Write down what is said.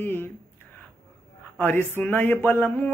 अरे सुना ये बलमुआ।